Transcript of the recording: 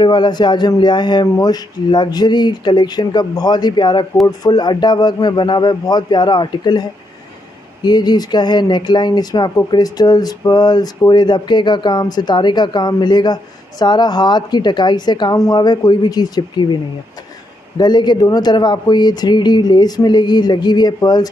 वाला से आज हम ले आए हैं most luxury collection का बहुत ही प्यारा कोट, फुल अड्डा वर्क में बना हुआ है, बहुत प्यारा आर्टिकल है। ये जी इसका है नेकलाइन, इसमें आपको क्रिस्टल्स, पर्ल्स, कोरे दबके का काम, सितारे का काम मिलेगा। सारा हाथ की टकाई से काम हुआ हुआ है, कोई भी चीज़ चिपकी हुई नहीं है। गले के दोनों तरफ आपको ये 3D less मिलेगी, लगी हुई है पर्ल्स।